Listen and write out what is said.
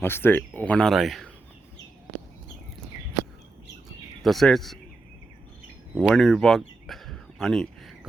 हस्ते होणार आहे. तसेच वन विभाग आणि.